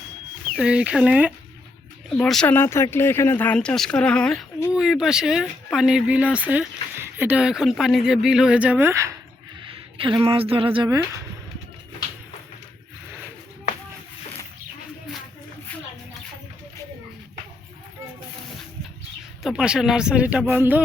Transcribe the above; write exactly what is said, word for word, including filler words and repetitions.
তো এইখানে বর্ষা না থাকলে এখানে ধান চাষ করা হয়। ওই পাশে পানির বিল আছে, এটা এখন পানি দিয়ে বিল হয়ে যাবে, এখানে মাছ ধরা যাবে। তো পাশে নার্সারিটা বন্ধ।